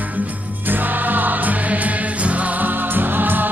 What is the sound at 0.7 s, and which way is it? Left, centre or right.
Music, right.